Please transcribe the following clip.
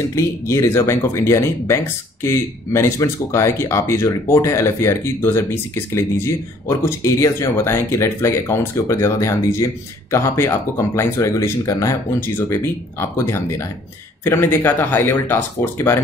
ये reserve bank of India ने banks के मैनेजमेंट्स को कहा है कि आप ये जो रिपोर्ट है LFAR की 2020-21 के लिए दीजिए और कुछ एरियाज जो है बताएं कि red flag accounts के ऊपर ज़्यादा ध्यान दीजिए, कहाँ पे आपको कंप्लाइंस और रेगुलेशन करना है, उन चीज़ों पे भी आपको ध्यान देना है। फिर हमने देखा था high level task force के बारे में।